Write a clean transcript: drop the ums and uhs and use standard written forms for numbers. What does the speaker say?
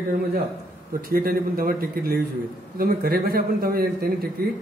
થિયેટરમાં જાઓ તો થિયેટરની પણ તમારે ટિકિટ લેવી જોઈએ, તો તમે ઘરે બેઠા પણ તમે તેની ટિકિટ.